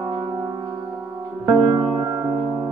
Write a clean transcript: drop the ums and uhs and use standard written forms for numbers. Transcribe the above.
(no speech)